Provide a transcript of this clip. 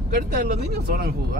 Ahorita los niños solo han jugado.